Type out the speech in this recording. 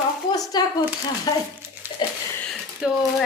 চকোসটা কোথায়? তো।